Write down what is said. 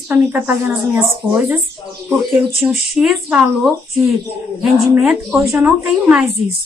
Para mim estar pagando as minhas coisas, porque eu tinha um X valor de rendimento, hoje eu não tenho mais isso.